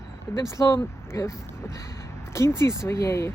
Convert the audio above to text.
Одним словом, в кінці своєї.